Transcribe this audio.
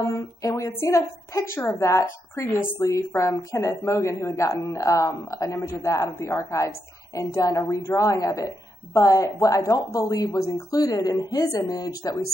And we had seen a picture of that previously from Kenneth Mogan, who had gotten an image of that out of the archives and done a redrawing of it. But what I don't believe was included in his image that we